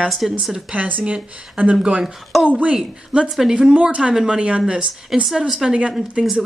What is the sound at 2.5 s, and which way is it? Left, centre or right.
Speech, right.